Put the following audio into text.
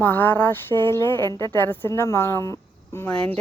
മഹാരാഷ്ട്രയിലെ എന്റെ ടെറസിന്റെ.